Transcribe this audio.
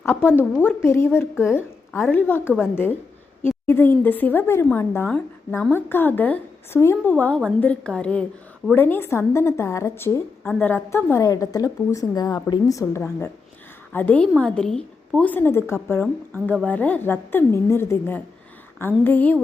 அப்போ அந்த ஊர் பெரியவருக்கு அருள்வாக்கு வந்து, இது இந்த சிவபெருமான் தான் நமக்காக சுயம்புவா வந்திருக்காரு, உடனே சந்தனத்தை அரைச்சி அந்த ரத்தம் வர இடத்துல பூசுங்க அப்படின்னு சொல்கிறாங்க. அதே மாதிரி பூசினதுக்கப்புறம் அங்கே வர ரத்தம் நின்றுதுங்க. அங்கேயே.